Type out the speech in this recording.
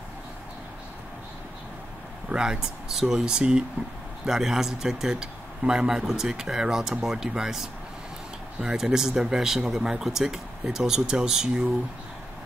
Right, so you see that it has detected my MikroTik RouterBoard device. Right, and this is the version of the MikroTik. It also tells you